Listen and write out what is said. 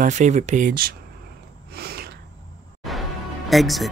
My favorite page. Exit.